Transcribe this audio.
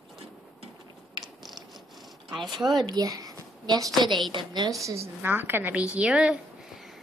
I've heard yesterday the nurse is not gonna be here.